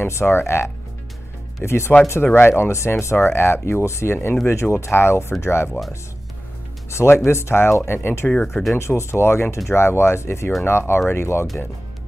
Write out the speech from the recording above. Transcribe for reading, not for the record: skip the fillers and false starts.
Samsara app. If you swipe to the right on the Samsara app, you will see an individual tile for Drivewyze. Select this tile and enter your credentials to log into Drivewyze if you are not already logged in.